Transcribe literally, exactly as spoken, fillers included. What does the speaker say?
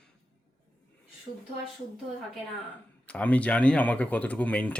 শুদ্ধ আর শুদ্ধ থাকে না। আমি জানি আমাকে কতটুকু মেনটেন।